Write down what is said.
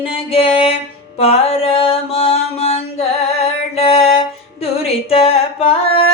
ನಿನಗೆ ಪರಮ ಮಂಗಳ ದುರಿತ.